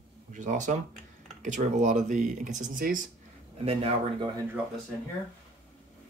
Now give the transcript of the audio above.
Which is awesome. Gets rid of a lot of the inconsistencies. And then now we're going to go ahead and drop this in here.